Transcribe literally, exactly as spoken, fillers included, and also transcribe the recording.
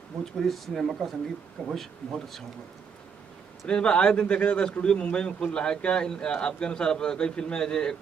Bhojpuri cinema का संगीत का भविष्य बहुत अच्छा होगा। प्रिंस भाई, आए दिन देखा जाता है स्टूडियो मुंबई में खुल रहा है, क्या इन, आपके अनुसार कई फिल्में जो?